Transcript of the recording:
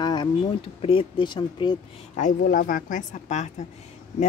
Muito preto, deixando preto. Aí eu vou lavar com essa pasta.